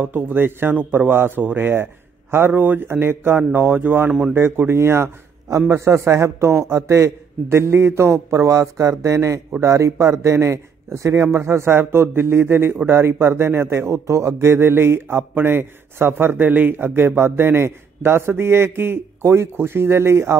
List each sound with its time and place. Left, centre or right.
0.0 s a man's voice: right